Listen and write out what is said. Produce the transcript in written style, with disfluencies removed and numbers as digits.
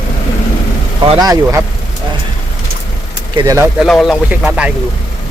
พอได้อยู่ครับ โอเคเดี๋ยวเราลองไปเช็คร้านใดกันดู